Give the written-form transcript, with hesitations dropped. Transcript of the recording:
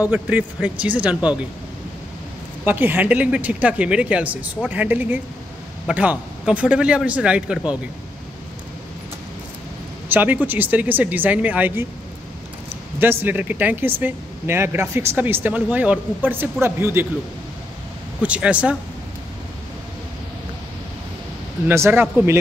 पाओगे, ट्रिप हर एक चीज़ें जान पाओगे। बाकी हैंडलिंग भी ठीक ठाक है मेरे ख्याल से, शॉर्ट हैंडलिंग है, बट हाँ कंफर्टेबली आप इसे राइड कर पाओगे। चाबी कुछ इस तरीके से डिज़ाइन में आएगी। 10 लीटर के टैंक है इसमें, नया ग्राफिक्स का भी इस्तेमाल हुआ है। और ऊपर से पूरा व्यू देख लो, कुछ ऐसा नज़ारा आपको मिलेगा।